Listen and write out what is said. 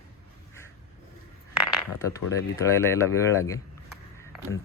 आता थोड्या वितळायला याला वेळ लागेल. आणि.